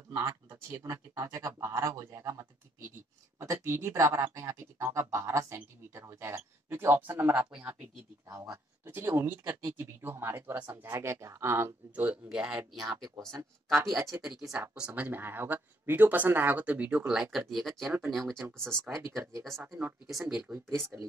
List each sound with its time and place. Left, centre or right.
0.1 s speech: right
8.3 s speech: right
9.0 s speech: right
11.9 s speech: right
13.7 s speech: centre
15.0 s speech: right; by 18.9 s centre
18.9 s speech: right
20.1 s speech: centre